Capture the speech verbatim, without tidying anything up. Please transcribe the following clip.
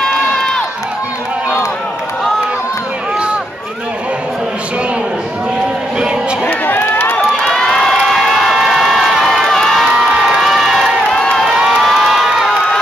In the home zone. Big.